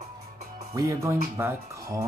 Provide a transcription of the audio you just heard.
We are going back home.